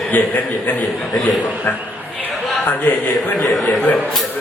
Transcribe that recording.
เย่เล่นเย่เล่นเย่ก่อนเล่นเย่ก่อนนะ อ่ะเย่เย่เพื่อนเย่เย่เพื่อนเย่เพื่อน。